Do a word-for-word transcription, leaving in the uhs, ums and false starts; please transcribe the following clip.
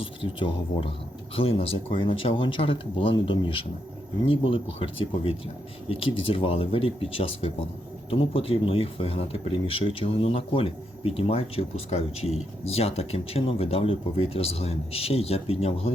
Зустрів цього ворога. Глина, з якої почав гончарити, була недомішана. В ній були пухирці повітря, які взірвали виріб під час випалу. Тому потрібно їх вигнати, перемішуючи глину на колі, піднімаючи і опускаючи її. Я таким чином видавлюю повітря з глини. Ще й я підняв глину.